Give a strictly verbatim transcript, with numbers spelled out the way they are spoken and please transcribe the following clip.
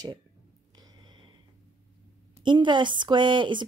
Inverse square is